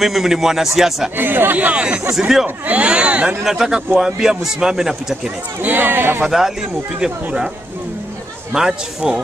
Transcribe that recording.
Mimi ni mwanasiasa, si ndio? Na ninataka kuwaambia msimame na Peter Kenneth. Tafadhali mupige kura March 4.